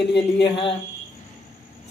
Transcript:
लिए लिए हैं।